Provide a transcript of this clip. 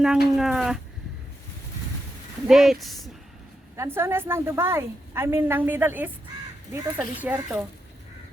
Ng dates. Lansones ng Dubai. I mean ng Middle East. Dito sa disyerto.